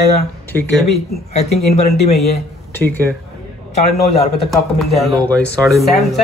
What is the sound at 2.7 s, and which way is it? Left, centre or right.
Speech, centre.